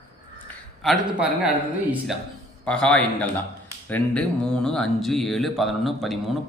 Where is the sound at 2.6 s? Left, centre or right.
Centre.